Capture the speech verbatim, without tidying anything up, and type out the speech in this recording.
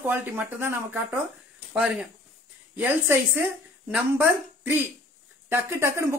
Quality மட்டும் தான் நம்ம காட்டுறோம். பாருங்க, L size number three. டக்கு டக்குன்னு.